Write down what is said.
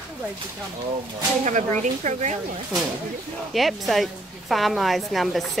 Do you have a breeding program? Yep, so Farmeyes number